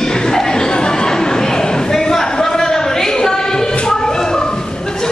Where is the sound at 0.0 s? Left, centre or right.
Centre.